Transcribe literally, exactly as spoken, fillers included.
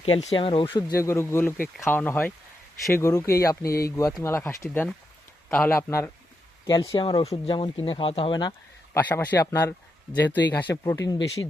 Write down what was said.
ক্যালসিয়ামের ওষুধ যে গরুগুলোকে খাওয়ানো হয় সে গরুকেই আপনি এই গুয়াতেমালা ঘাসটি দেন, তাহলে আপনার ক্যালসিয়ামের ওষুধ যেমন কিনে খাওয়াতে হবে না, পাশাপাশি আপনার যেহেতু এই ঘাসে প্রোটিন বেশি।